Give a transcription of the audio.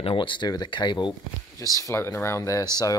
Don't know what to do with the cable, just floating around there, so